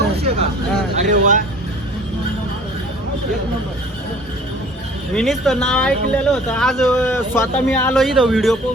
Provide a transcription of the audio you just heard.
अरे वा, एक नंबर. मी नुसतं नाव ऐकलेलं होतं, आज स्वतः मी आलो इथं व्हिडिओ.